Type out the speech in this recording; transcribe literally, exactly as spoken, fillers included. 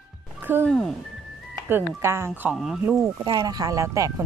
ครึ่ง กึ่งกลางของลูกก็ได้นะคะ แล้วแต่คน